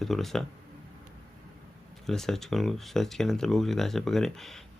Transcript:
थोडंसं याला सर्च करून, सर्च केल्यानंतर बघू शकता अशा प्रकारे.